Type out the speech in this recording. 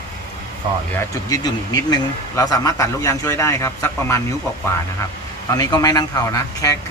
ก็เหลือจุดยืดหยุ่นอีกนิดนึง เราสามารถตัดลูกยางช่วยได้ครับ สักประมาณนิ้วกว่าๆนะครับ ตอนนี้ก็ไม่นั่งเข่านะ แค่